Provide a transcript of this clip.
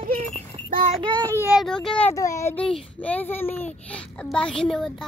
भाग ये रुक रहा तो है नहीं, मेरे से नहीं भागने होता।